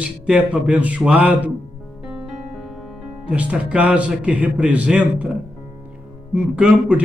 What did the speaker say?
Teto abençoado desta casa que representa um campo de